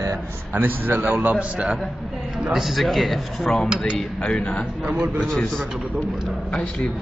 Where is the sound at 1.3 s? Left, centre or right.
Right.